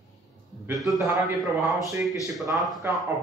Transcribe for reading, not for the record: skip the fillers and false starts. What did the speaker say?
विद्युत धारा के प्रभाव से किसी पदार्थ का।